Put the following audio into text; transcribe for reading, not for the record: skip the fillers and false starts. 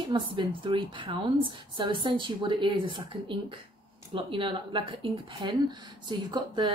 It must have been £3. So essentially what it is, it's like an ink block, you know, like an ink pen. So you've got the